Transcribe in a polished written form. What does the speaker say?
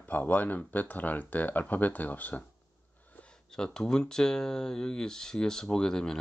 Y는 베타라 할 때 알파 베타의 값은, 자, 두 번째 여기 식에서 보게 되면.